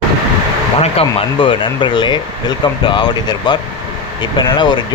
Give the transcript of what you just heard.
வணக்கம் அன்பு நண்பர்களே, welcome to Avadi Darbar. இப்போ என்னென்னா ஒரு